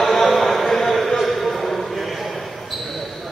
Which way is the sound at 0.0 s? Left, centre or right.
Centre.